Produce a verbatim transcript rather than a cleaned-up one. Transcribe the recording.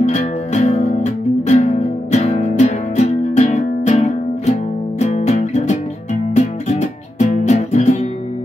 (no speech)